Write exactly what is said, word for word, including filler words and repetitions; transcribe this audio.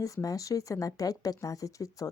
Зменшується на п'ять-п'ятнадцять відсотків.